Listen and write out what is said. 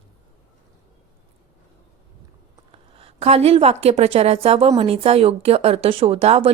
खालील वाक्यप्रचाराचा व म्हणीचा योग्य अर्थ शोधा व.